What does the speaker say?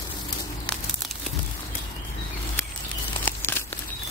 (no speech)